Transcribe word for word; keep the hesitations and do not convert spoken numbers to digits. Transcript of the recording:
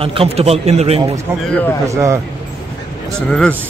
And comfortable in the ring. I was comfortable because uh, I said it is.